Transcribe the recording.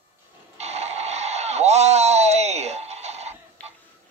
Why?